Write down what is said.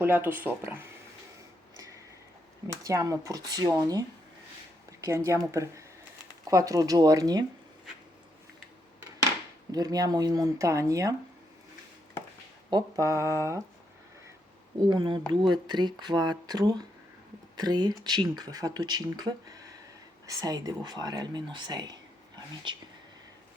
Cioccolato sopra. Mettiamo porzioni perché andiamo per 4 giorni. Dormiamo in montagna. Oppa! 1, 2, 3, 4, 3, 5. Fatto 5. 6 devo fare, almeno 6, amici.